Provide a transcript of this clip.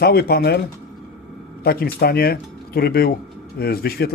Cały panel w takim stanie, który był z wyświetlaczem.